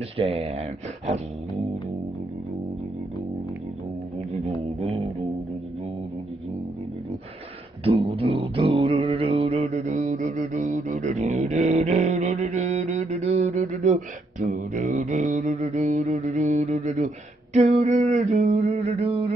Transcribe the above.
Understand.